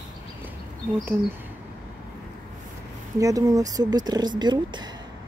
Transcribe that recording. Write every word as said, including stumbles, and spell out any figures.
Вот он. Я думала, все быстро разберут.